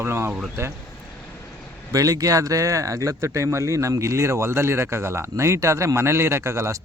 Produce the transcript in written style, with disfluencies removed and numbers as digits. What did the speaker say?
ಆಗ್ಬಿಡುತ್ತೆ. ಬೆಳಿಗ್ಗೆ ಆದರೆ ಹಗ್ಲತ್ತು ಟೈಮಲ್ಲಿ ನಮ್ಗೆ ಇಲ್ಲಿರೋ ಹೊಲದಲ್ಲಿ ಇರೋಕ್ಕಾಗಲ್ಲ, ನೈಟ್ ಆದರೆ ಮನೇಲಿ ಇರೋಕ್ಕಾಗಲ್ಲ. ಅಷ್ಟು.